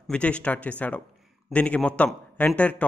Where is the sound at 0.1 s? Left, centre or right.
Left.